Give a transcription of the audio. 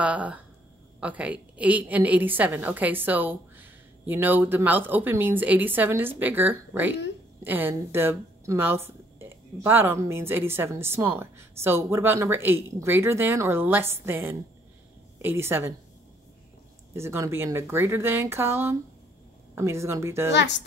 Okay, 8 and 87. Okay, so you know the mouth open means 87 is bigger, right? Mm-hmm. And the mouth bottom means 87 is smaller. So what about number 8? Greater than or less than 87? Is it going to be in the greater than column? I mean, is it going to be the less